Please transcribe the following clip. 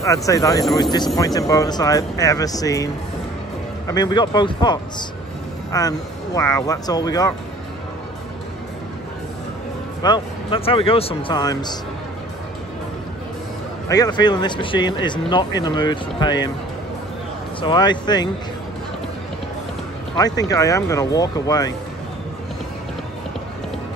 I'd say that is the most disappointing bonus I've ever seen. I mean, we got both pots, and wow, that's all we got. Well, that's how it goes sometimes. I get the feeling this machine is not in the mood for paying. So I think I am going to walk away.